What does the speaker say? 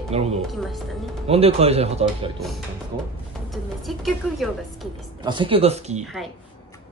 なるほど。来ましたね。なんで会社で働きたいと思ったんですか？接客業が好きでした。あ、接客が好き。はい。